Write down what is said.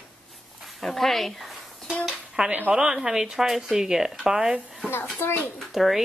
Okay. 1, 2. Hold on. How many tries do you get? 5? No, 3. 3.